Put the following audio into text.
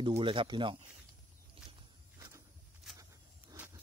ดูเลยครับพี่น้อง